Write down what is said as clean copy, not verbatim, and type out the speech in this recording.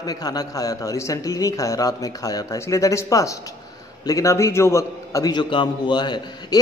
में खाना खाया था, रिसेंटली नहीं खाया, रात में खाया था, इसलिए that is past. लेकिन अभी जो वक्त, अभी जो काम हुआ है।